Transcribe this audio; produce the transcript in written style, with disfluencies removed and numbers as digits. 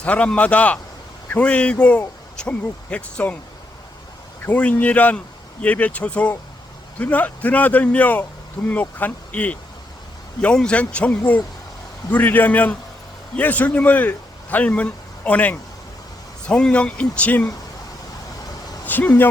사람마다 교회이고 천국 백성, 교인이란 예배처소 드나들며 등록한 이 영생천국 누리려면 예수님을 닮은 언행, 성령 인침, 심령.